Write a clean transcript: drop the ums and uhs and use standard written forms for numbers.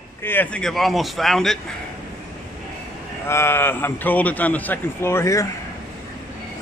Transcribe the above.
Okay, I think I've almost found it. I'm told it's on the second floor here.